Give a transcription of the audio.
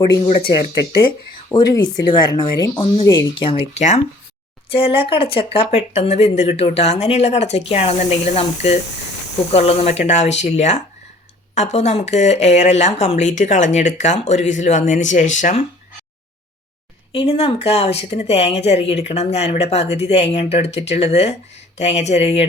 പൊടിയും കൂടെ ചേർത്തിട്ട് ഒരു വിസിൽ വരണവരെയും ഒന്ന് വേവിക്കാൻ വയ്ക്കാം. ചില കടച്ചക്ക പെട്ടെന്ന് വെന്ത് കിട്ടും കേട്ടോ. അങ്ങനെയുള്ള കടച്ചക്കയാണെന്നുണ്ടെങ്കിൽ നമുക്ക് കുക്കറിലൊന്നും വെക്കേണ്ട ആവശ്യമില്ല. അപ്പോൾ നമുക്ക് എയറെല്ലാം കംപ്ലീറ്റ് കളഞ്ഞെടുക്കാം ഒരു വിസിൽ വന്നതിന് ശേഷം. ഇനി നമുക്ക് ആവശ്യത്തിന് തേങ്ങ ചിരകിയെടുക്കണം. ഞാനിവിടെ പകുതി തേങ്ങയാണ് എടുത്തിട്ടുള്ളത്. തേങ്ങ ചിരകി.